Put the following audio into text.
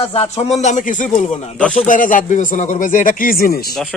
জাত সম্বন্ধে আমি কিছুই বলবো না, দর্শক ভাইরা জাত বিবেচনা করবে যে এটা কি জিনিস। দর্শক।